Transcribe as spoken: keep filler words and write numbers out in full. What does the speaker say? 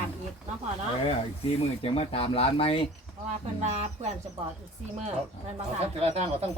อีกเนาะพ่อเนาะ เอออีกสี่มื้อจึงมาตามร้านไหม เพราะว่าเพิ่นว่าเพื่อนจะบอกอีกสี่มื้อแม่นบ่ค่ะ เอาทั้งแต่ละทางเอาทั้ง